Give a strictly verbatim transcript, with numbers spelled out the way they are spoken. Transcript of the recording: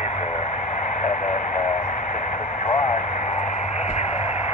There. And then uh, the, the drive.